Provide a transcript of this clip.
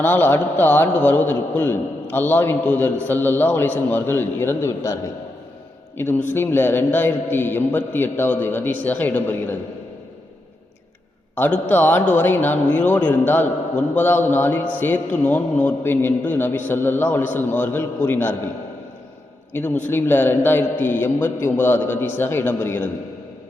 ஆனால் அடுத்த ஆண்டு வருவதற்குள் அல்லாஹ்வின் தூதர் ஸல்லல்லாஹு அலைஹி வஸல்லம் அவர்கள் இறந்து விட்டார்கள். இது முஸ்லீமில் 2088வது ஹதீஸாக இடம்பெறுகிறது. அடுத்த ஆண்டு வரை நான் உயிரோடு இருந்தால் 9வது நாளில் சேர்த்து நோன்பு நோற்பேன் என்று நபி ஸல்லல்லாஹு அலைஹி வஸல்லம் அவர்கள் கூறினார்கள். இது முஸ்லீமில் 2089வது ஹதீஸாக இடம்பெறுகிறது.